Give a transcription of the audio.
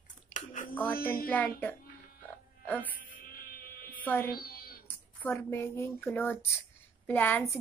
Cotton plant for making clothes. Plants.